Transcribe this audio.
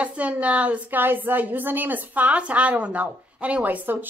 Guessing this guy's username is Fart? I don't know. Anyway, so